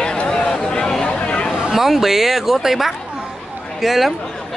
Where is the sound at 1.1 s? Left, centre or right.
Left.